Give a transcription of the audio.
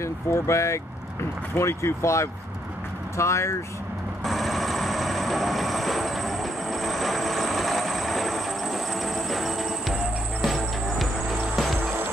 4 bag, 22.5 tires.